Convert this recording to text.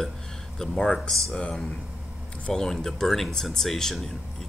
The marks following the burning sensation. You